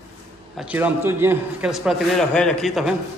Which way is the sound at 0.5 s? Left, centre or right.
Centre.